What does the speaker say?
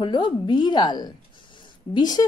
হলো বিড়াল। বিশেষ।